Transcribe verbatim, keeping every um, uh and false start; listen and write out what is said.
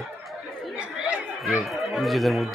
যে নিজেদের মধ্যে।